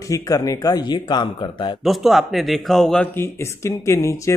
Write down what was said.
ठीक करने का ये काम करता है। दोस्तों, आपने देखा होगा कि स्किन के नीचे